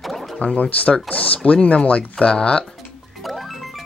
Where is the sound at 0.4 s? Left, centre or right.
Left.